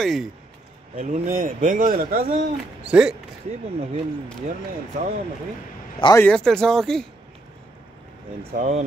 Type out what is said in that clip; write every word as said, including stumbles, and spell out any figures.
Y... El lunes, ¿vengo de la casa? Sí. Sí, pues me fui el viernes, el sábado me fui. Ah, ¿y este el sábado aquí? El sábado.